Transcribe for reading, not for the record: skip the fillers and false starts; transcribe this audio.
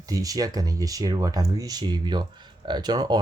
ဒီရှေ့ကကနေရ share တော့ဒါမျိုးကြီးရှည်ပြီးတော့အဲကျွန်တော်